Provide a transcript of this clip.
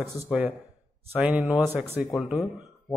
X square. Sine inverse x equal to.